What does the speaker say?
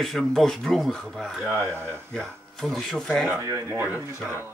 Is een bos bloemen gebracht. Ja. Ja, vond u zo fijn? Ja, mooi hè? Ja.